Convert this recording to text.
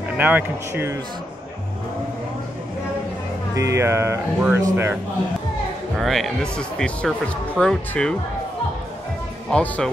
And now I can choose the words there. All right, and this is the Surface Pro 2, also